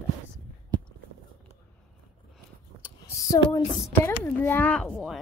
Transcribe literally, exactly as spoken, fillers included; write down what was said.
So instead of that one,